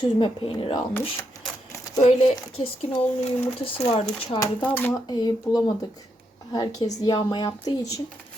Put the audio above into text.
Süzme peynir almış. Böyle Keskinoğlu'nun yumurtası vardı Çağrı'da ama bulamadık. Herkes yağma yaptığı için.